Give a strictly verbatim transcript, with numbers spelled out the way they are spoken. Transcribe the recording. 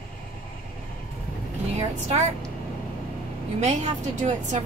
Can you hear it start? You may have to do it several